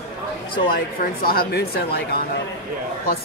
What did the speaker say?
So like, for instance, I'll have Moonstone Lake on a plus.